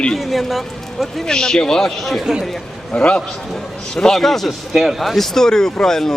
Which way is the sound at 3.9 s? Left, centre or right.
Centre.